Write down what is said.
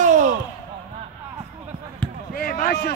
Sì, baixo.